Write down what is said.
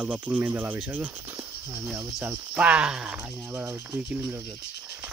जाल्पा पुग्ने बेला भइसक्यो। हामी अब जाल्पा यहाँबाट अब 2 किलोमिटर जति।